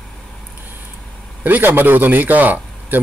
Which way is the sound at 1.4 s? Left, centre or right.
Right.